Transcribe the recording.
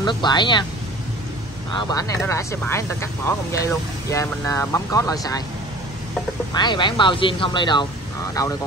Nước bể nha. Đó, bển này nó rải xe bãi, người ta cắt bỏ cọng dây luôn. Về mình bấm code lại xài. Máy thì bán bao zin không lấy đồ. Đó, đầu này còn.